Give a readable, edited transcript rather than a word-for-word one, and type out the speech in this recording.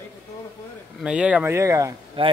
Me llega, me llega.